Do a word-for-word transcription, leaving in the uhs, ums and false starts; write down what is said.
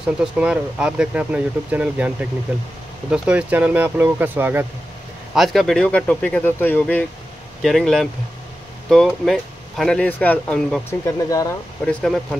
संतोष कुमार और आप देख रहे हैं अपना यूट्यूब चैनल ज्ञान टेक्निकल। तो दोस्तों इस चैनल में आप लोगों का स्वागत है। आज का वीडियो का टॉपिक है दोस्तों UV caring lamp है। तो मैं फाइनली इसका अनबॉक्सिंग करने जा रहा हूँ और इसका मैं।